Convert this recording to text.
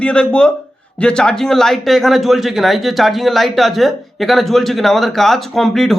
দিয়ে দেখবো যে চার্জিংয়ের লাইটটা এখানে জ্বলছে কিনা। এই যে চার্জিংয়ের লাইটটা আছে এখানে জ্বলছে কিনা, আমাদের কাজ কমপ্লিট।